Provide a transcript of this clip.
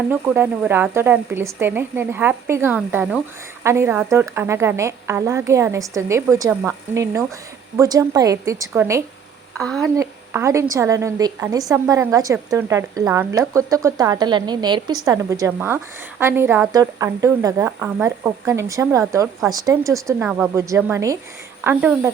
నన్ను కూడా నువ్వు రాథోడ్ అని పిలిస్తేనే నేను హ్యాపీగా ఉంటాను అని రాథోడ్ అనగానే అలాగే అనేస్తుంది భుజమ్మ. నిన్ను భుజంపై ఎత్తించుకొని ఆడించాలనుంది అని సంబరంగా చెప్తూ ఉంటాడు. లాన్లో కొత్త కొత్త ఆటలన్నీ నేర్పిస్తాను భుజమ్మ అని రాథోడ్ అంటూ ఉండగా అమర్ ఒక్క నిమిషం రాథోడ్, ఫస్ట్ టైం చూస్తున్నావా భుజమ్మని అంటూ ఉండగా.